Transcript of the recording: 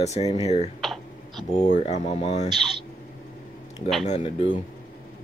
Same here. Bored out my mind. Got nothing to do.